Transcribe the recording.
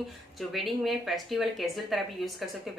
जो वेडिंग में festival casual तरह भी यूज कर सकते हो।